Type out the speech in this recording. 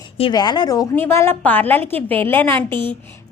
ఈవేళ రోహిణి వాళ్ళ పార్లర్కి వెళ్ళానంటీ.